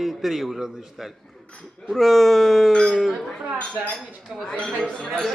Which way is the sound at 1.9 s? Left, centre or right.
Centre.